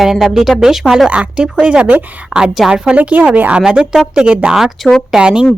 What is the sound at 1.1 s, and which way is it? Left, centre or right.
Speech, right.